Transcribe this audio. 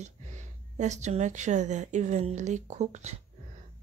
Just to make sure they're evenly cooked.